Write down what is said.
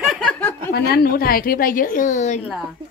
วันนั้นหนูถ่ายคลิปได้เยอะเลย เหรอ